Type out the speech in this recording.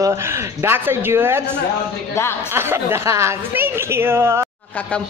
Dax or Judes? Dax. Dax. Thank you. Kakam.